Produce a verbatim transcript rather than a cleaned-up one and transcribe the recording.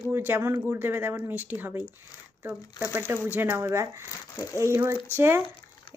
গুড় যেমন গুড় দেবে তেমন মিষ্টি হবেই। তো ব্যাপারটা বুঝে নাও এবার। তো এই হচ্ছে।